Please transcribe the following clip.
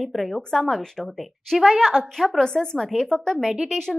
प्रयोग समाविष्ट होते. शिवाय या अख्ख्या प्रोसेसमध्ये फक्त मेडिटेशन.